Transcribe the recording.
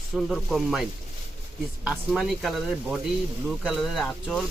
সুন্দর কম্বাইন, আসমানি কালারের body, blue কালারের আঁচল।